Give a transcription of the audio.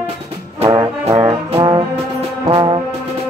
(no speech)